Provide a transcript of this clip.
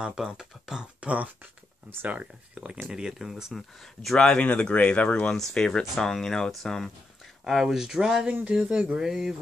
Bump, bump, bump. I'm sorry, I feel like an idiot doing this. Driving to the Grave, everyone's favorite song, you know, it's, I was driving to the grave.